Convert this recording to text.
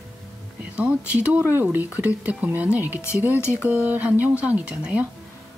그래서 지도를 우리 그릴 때 보면은 이렇게 지글지글한 형상이잖아요.